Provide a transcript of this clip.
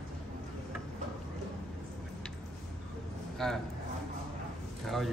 How